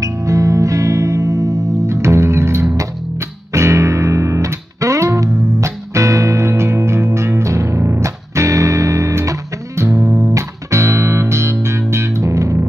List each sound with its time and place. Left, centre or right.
0.0 s music: right
1.9 s music: right